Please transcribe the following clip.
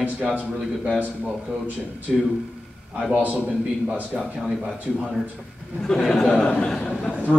Scott's a really good basketball coach, and two, I've also been beaten by Scott County by 200. And